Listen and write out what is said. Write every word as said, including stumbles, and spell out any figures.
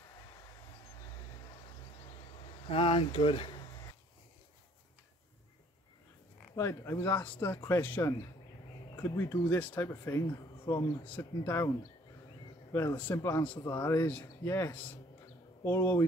And good. Right, I was asked a question. Could we do this type of thing from sitting down? Well, the simple answer to that is yes. All what we